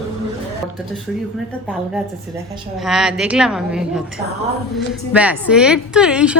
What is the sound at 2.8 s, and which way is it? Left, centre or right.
A woman's voice, centre.